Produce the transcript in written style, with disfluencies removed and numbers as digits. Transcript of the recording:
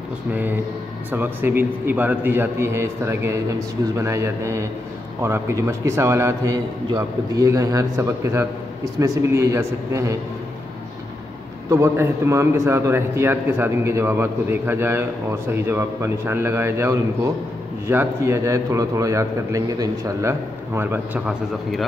उसमें सबक से भी इबारत दी जाती है, इस तरह के MCQs बनाए जाते हैं और आपके जो मश्क़ी सवालात हैं जो आपको दिए गए हैं हर सबक के साथ, इसमें से भी लिए जा सकते हैं। तो बहुत एहतमाम के साथ और एहतियात के साथ इनके जवाबात को देखा जाए और सही जवाब का निशान लगाया जाए और इनको याद किया जाए। थोड़ा थोड़ा याद कर लेंगे तो इंशाअल्लाह हमारे पास अच्छा खासा ज़ख़ीरा।